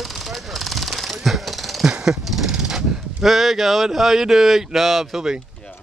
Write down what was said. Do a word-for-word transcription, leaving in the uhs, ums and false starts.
Hey, Calvin, how are you doing? No, I'm filming. Yeah.